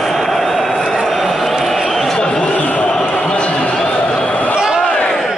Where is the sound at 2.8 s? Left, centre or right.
Left.